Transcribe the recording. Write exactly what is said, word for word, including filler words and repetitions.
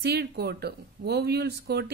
Seed coat, ovules coat.